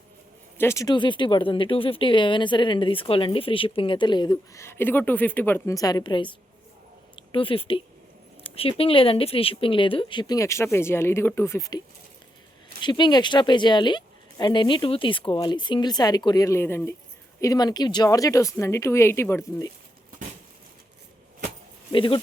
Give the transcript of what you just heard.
Just 250 పడుతుంది. 250 ఏవైనా సరే రెండు తీసుకోవాలండి, ఫ్రీ షిప్పింగ్ అయితే లేదు. ఇది కూడా 250 పడుతుంది శారీ ప్రైస్, 250. షిప్పింగ్ లేదండి, ఫ్రీ షిప్పింగ్ లేదు, shipping extra pay చేయాలి. ఇది కూడా 250, shipping extra pay చేయాలి. And any two తీసుకోవాలి, సింగిల్ శారీ కొరియర్ లేదండి. ఇది మనకి జార్జెట్ వస్తుందండి, 280 పడుతుంది. ఇది కూడా.